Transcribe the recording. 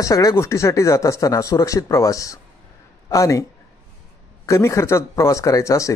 सगळ्या गोष्टीसाठी जात असताना सुरक्षित प्रवास आणि कमी खर्चात प्रवास करायचा असेल.